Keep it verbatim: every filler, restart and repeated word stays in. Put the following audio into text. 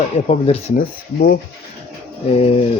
Yapabilirsiniz. Bu e,